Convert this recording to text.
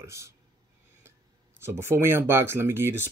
So before we unbox, let me give you the